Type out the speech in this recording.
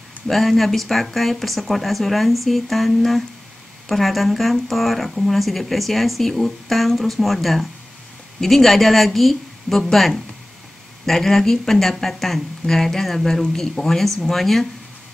Bahan habis pakai, persekot asuransi, tanah, peralatan kantor, akumulasi depresiasi, utang, terus modal. Jadi nggak ada lagi beban, nggak ada lagi pendapatan, nggak ada laba rugi. Pokoknya semuanya.